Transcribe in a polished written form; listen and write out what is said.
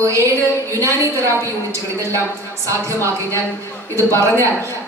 7 Unani therapy യൂണിറ്റുകൾ, ഇതെല്ലാം സാധ്യമാക്കി. ഞാൻ ഇത് പറഞ്ഞാൽ